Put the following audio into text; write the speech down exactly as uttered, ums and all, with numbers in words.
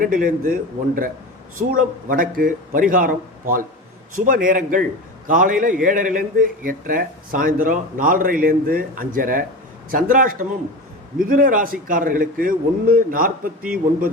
இரண்டுலேருந்து ஒன்றரை. சூலம் வடக்கு, பரிகாரம் பால். சுப நேரங்கள் காலையில் ஏழரைலேருந்து எட்டரை, சாயந்தரம் நாலரைலேருந்து அஞ்சரை. சந்திராஷ்டமம் மிதுன ராசிக்காரர்களுக்கு ஒன்று நாற்பத்தி ஒன்பது.